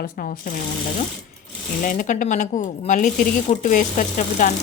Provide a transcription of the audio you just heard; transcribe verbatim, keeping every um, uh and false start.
అవసరం ఏమి ఉండదు ఇలా, ఎందుకంటే మనకు మళ్ళీ తిరిగి కుట్టు వేసుకొచ్చేటప్పుడు దానికి.